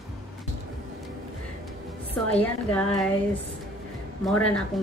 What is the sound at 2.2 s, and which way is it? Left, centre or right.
Speech, centre.